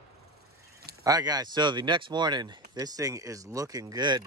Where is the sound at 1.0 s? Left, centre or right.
Centre.